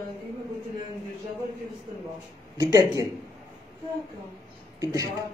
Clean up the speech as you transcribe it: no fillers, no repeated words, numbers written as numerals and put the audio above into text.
كيما قلت لها ندير جافيل في وسط الماء. قداه دير؟ هكا. قداش هكا؟